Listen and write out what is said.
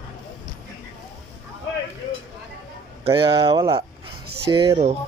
Kaya wala. Zero.